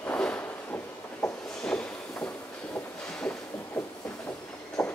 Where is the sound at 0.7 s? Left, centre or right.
Left.